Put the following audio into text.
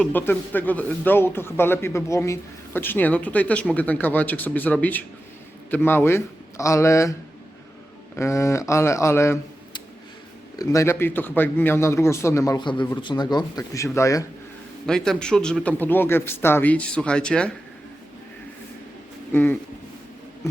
Bo tego dołu to chyba lepiej by było mi, chociaż nie, no tutaj też mogę ten kawałeczek sobie zrobić, ten mały, ale najlepiej to chyba jakbym miał na drugą stronę malucha wywróconego, tak mi się wydaje. No i ten przód, żeby tą podłogę wstawić, słuchajcie.